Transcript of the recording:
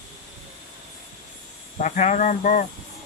Bakıyorum bu.